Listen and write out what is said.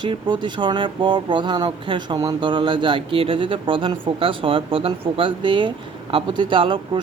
প্রতিসরণের পর প্রধান অক্ষের সমান্তরালে যায়। কি এটা যদি প্রধান ফোকাস হয়, প্রধান ফোকাস দিয়ে আপতিত আলোক।